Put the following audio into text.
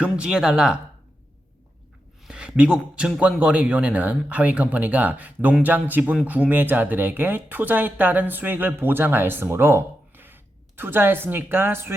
금지해달라. 미국 증권거래위원회는 화웨이 컴퍼니가 농장 지분 구매자들에게 투자에 따른 수익을 보장하였으므로 투자했으니까 수익